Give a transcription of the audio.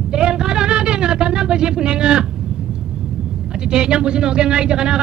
Ten xa do no ke ŋa kanna basi funenga. A ti te ɲambusi no ke ŋa i ti xana.